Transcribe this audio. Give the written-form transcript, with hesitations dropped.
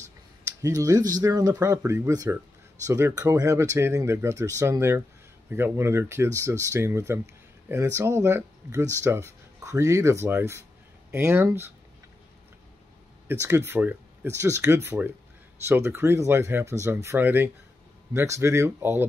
He lives there on the property with her. So they're cohabitating. They've got their son there. They got one of their kids staying with them. And it's all that good stuff. Creative life. And it's good for you. It's just good for you. So the creative life happens on Friday. Next video, all about.